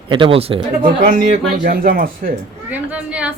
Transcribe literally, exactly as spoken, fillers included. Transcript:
এটা বলছে। দোকান নিয়ে কোনো গ্যামজাম আছে? গেমজাম নিয়ে।